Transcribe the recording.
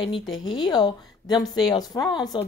They need to heal themselves from so